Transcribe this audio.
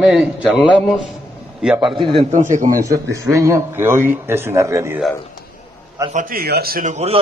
Charlamos y a partir de entonces comenzó este sueño que hoy es una realidad. Al Fatiga se le ocurrió.